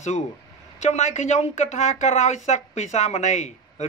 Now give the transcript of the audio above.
សួគ៌។ ចំណែកខ្ញុំគិតថាក្រោយសឹកពីសាមណេរ។